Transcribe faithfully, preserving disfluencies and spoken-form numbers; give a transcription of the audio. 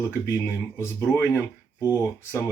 Далекобійним озброєнням по саме.